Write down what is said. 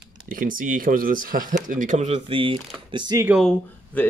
You can see he comes with his hat, and he comes with the seagull that